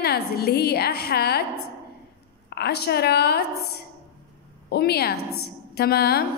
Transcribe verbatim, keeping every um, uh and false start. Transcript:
اللي هي أحد، عشرات ومئات، تمام.